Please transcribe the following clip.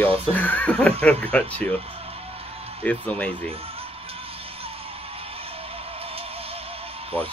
Chills. I got chills. It's amazing. For